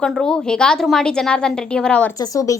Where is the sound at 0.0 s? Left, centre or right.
Centre.